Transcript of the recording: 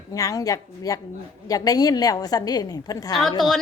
หยังอยากได้ยินแล้วว่าซั่นนี่นี่เพิ่นถ่ายอยู่ เอาตัว